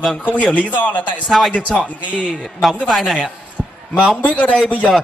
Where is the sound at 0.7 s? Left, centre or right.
Left.